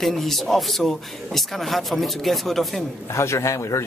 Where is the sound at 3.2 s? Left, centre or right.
Left.